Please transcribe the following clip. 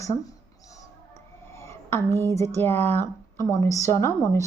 আমি যেতিয়া মনুষ্য ন, মনুষ্য।